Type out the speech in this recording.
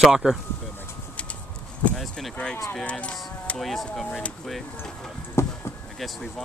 Soccer. It's been a great experience. 4 years have gone really quick. I guess we've won.